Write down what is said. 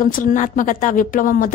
సృజనాత్మకత విప్లవం.